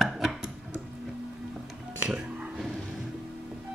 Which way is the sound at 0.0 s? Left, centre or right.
Centre.